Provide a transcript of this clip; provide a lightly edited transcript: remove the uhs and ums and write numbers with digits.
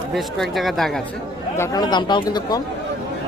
বেশ কয়েক জায়গায় দাগ আছে, যার কারণে দামটাও কিন্তু কম।